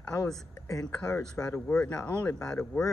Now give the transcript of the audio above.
I was encouraged by the word, not only by the word,